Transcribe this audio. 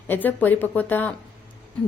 याचं परिपक्वता.